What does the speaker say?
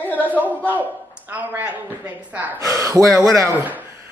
That's all about. I don't ride Ubers, baby. Sorry. Well, whatever.